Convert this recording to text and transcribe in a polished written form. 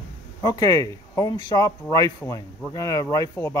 Okay, home shop rifling. We're going to rifle about